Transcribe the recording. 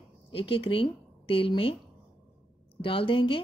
एक एक रिंग तेल में डाल देंगे।